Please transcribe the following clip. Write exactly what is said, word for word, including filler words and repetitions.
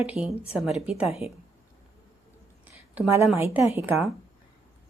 समर्पित आहे. तुम्हाला माहीत आहे का?